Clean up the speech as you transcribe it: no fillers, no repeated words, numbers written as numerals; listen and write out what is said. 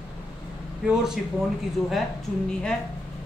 Pure chiffon की जो है चुन्नी है।